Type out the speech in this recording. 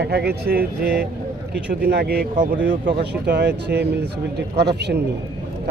দেখা গেছে যে কিছুদিন আগে খবরেও প্রকাশিত হয়েছে মিউনিসিপ্যালিটির করাপশন নিয়ে।